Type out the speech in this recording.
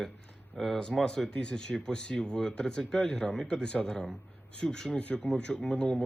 З масою тисячі посів 35 грам і 50 грам. Всю пшеницю, яку ми в минулому